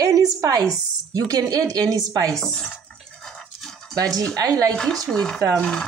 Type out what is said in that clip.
Any spice, you can add any spice, but I like it with